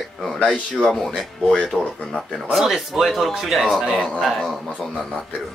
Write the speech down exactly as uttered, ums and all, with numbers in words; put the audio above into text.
うん、来週はもうね、防衛登録になってんのかな。そうです、防衛登録中じゃないですかね。うんうんうんうん、まあそんなんなってる。